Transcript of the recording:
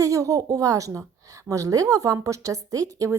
Його уважно. Можливо, вам пощастить і ви